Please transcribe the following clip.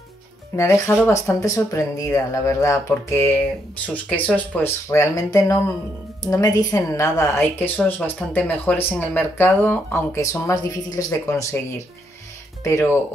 Me ha dejado bastante sorprendida, la verdad, porque sus quesos pues realmente no me dicen nada. Hay quesos bastante mejores en el mercado, aunque son más difíciles de conseguir. Pero